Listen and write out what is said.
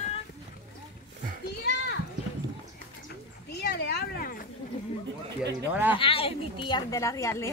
Tía. Tía, le hablan. Tía Dinora. Ah, es mi tía de la realeza.